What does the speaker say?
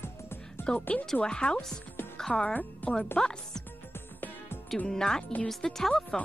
Go into a house, car, or bus. Do not use the telephone.